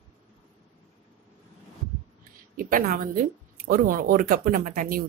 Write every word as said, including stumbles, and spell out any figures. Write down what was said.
இப்போ நான் வந்து ஒரு ஒரு கப்பு நம்ம தண்ணி.